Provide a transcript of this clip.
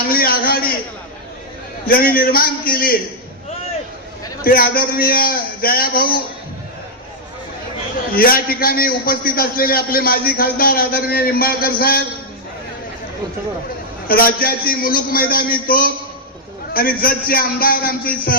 चांगली आघाडी ज्यांनी निर्माण केली ते आदरणीय जयाभाऊ, या ठिकाणी उपस्थित असलेले आपले माजी खासदार आदरणीय निंबाळकर साहेब, राज्याची मुलुक मैदानी तोप आणि जतचे आमदार आमचे.